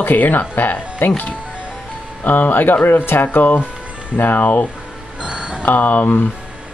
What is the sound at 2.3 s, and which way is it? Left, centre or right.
Speech, left.